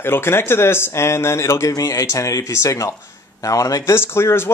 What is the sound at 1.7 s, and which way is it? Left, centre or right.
Speech, left.